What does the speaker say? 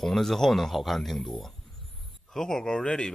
红了之后能好看挺多。合伙沟这里。